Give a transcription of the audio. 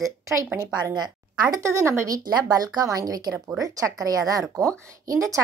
Try பண்ணி பாருங்கள். அடுத்தது நம்ம வீட்டில் பல்காக வாங்கி வைக்கிற பொருள் சர்க்கரையாக தான் இருக்கும். இந்த